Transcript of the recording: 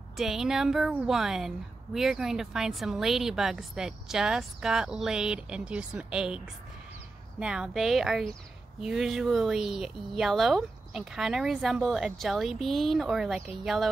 Day number 1, we are going to find some ladybugs that just got laid into some eggs. Now, they are usually yellow and kind of resemble a jelly bean or like a yellow.